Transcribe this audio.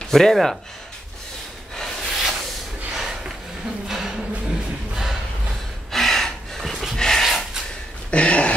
Время.